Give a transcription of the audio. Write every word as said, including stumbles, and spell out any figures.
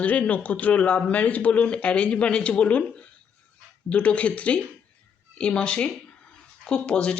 চন্দ্রের নক্ষত্র love marriage বলুন, অ্যারেঞ্জ ম্যারেজ বলুন, দুটো ক্ষেত্রেই এ মাসে খুব পজিটিভ।